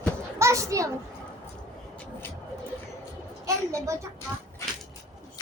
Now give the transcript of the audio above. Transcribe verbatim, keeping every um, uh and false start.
Başlayalım. Elle bacakla.